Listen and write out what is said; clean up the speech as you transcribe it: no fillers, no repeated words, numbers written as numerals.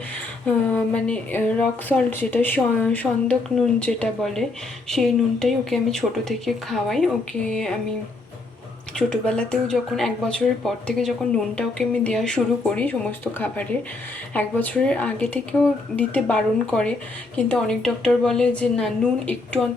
মানে rock salt যেটা, সন্দক নুন যেটা বলে, সেই নুনটাই ওকে আমি ছোটো থেকে খাওয়াই। ওকে আমি ছোটোবেলাতেও যখন 1 বছরের পর থেকে যখন নুনটা ওকে আমি দেওয়া শুরু করি সমস্ত খাবারে, 1 বছরের আগে থেকেও দিতে বারণ করে, কিন্তু অনেক ডক্টর বলে যে না, নুন একটু।